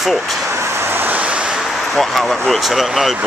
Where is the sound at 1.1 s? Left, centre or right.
Right.